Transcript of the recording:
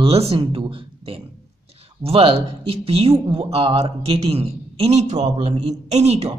Listen to them. Well, if you are getting any problem in any topic,